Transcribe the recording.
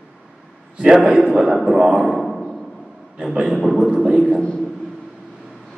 Siapa itu al-abrar? Yang banyak berbuat kebaikan.